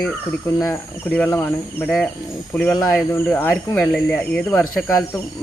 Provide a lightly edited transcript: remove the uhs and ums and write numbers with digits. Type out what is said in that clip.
കുടിക്കുന്ന കുടിവെള്ളമാണ്. ഇവിടെ പുളിവെള്ളം ആയതുകൊണ്ട് ആർക്കും വെള്ളമില്ല. ഏത് വർഷക്കാലത്തും.